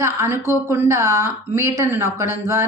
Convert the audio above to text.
అనుకోకుండా మీటను నొక్కడం ద్వారా.